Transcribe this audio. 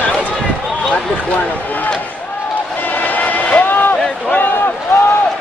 هات لاخوانك.